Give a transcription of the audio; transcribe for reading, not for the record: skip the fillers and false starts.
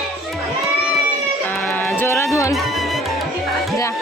जोरात बोल जा.